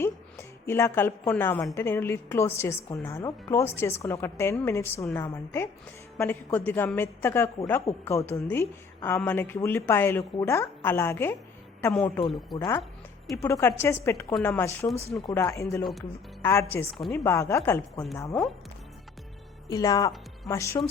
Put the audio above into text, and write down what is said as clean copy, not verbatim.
ఇలా కలుపుకున్నామంటే, నేను lid close చేసుకున్నాను. క్లోజ్ చేసుకుని ఒక 10 మినిట్స్ ఉన్నామంటే మనకి కొద్దిగా మెత్తగా కూడా కుక్ అవుతుంది. మనకి ఉల్లిపాయలు కూడా అలాగే టమోటోలు కూడా. ఇప్పుడు కట్ చేసి పెట్టుకున్న మష్రూమ్స్ను కూడా ఇందులోకి యాడ్ చేసుకొని బాగా కలుపుకుందాము. ఇలా మష్రూమ్స్.